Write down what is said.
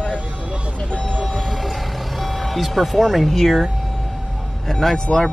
He's performing here at Knights Library.